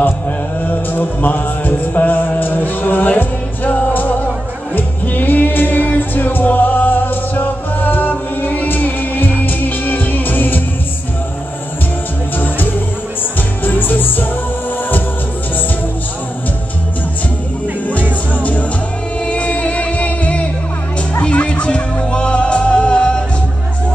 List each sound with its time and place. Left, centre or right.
0.7 s music: left
13.7 s music: left
18.3 s music: left